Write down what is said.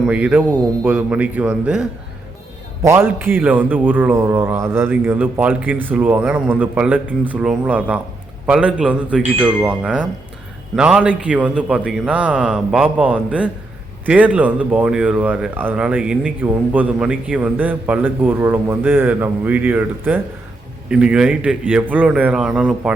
நம்ம இரவு 9 மணிக்கு வந்து பால்கியில் வந்து ஊர்வலம் வருவாராம். அதாவது இங்கே வந்து பால்கின்னு சொல்லுவாங்க, நம்ம வந்து பல்லக்கின்னு சொல்லுவோம்ல, அதான் பல்லக்கில் வந்து தூக்கிட்டு வருவாங்க. நாளைக்கு வந்து பார்த்திங்கன்னா பாபா வந்து தேரில் வந்து பவனி வருவார். அதனால் இன்றைக்கி 9 மணிக்கு வந்து பல்லக்கு ஊர்வலம் வந்து நம்ம வீடியோ எடுத்து இன்றைக்கி நைட்டு எவ்வளோ நேரம் ஆனாலும்.